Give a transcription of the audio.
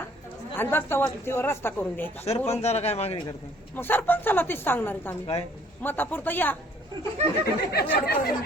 आणि दत्त वस्तीवर रस्ता करून द्यायचा. सरपंचाला काय मागणी करता? मग सरपंचाला तेच सांगणार आहेत आम्ही. काय? मतापुरतं या.